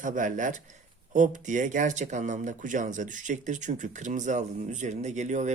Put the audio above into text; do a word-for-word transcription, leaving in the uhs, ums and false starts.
Haberler hop diye gerçek anlamda kucağınıza düşecektir. Çünkü kırmızı halının üzerinde geliyor ve